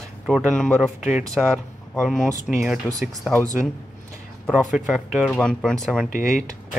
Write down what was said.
Total number of trades are almost near to 6,000. Profit factor 1.78.